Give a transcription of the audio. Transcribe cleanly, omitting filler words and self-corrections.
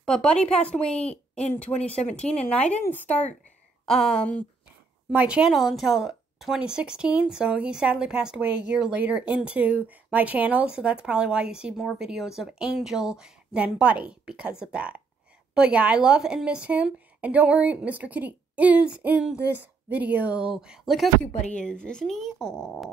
But Buddy passed away in 2017, and I didn't start my channel until 2016, so he sadly passed away a year later into my channel, so that's probably why you see more videos of Angel than Buddy, because of that. But yeah, I love and miss him, and don't worry, Mr. Kitty is in this video. Look how cute Buddy is, isn't he? Aww.